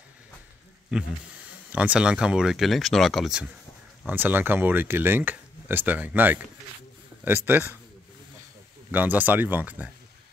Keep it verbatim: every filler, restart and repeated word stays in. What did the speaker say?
Անցյալ անգամ որ եկել ենք, շնորհակալություն։ Անցյալ անգամ որ եկել ենք, այստեղ ենք։ Նայեք, այստեղ Գանձասարի վանքն է։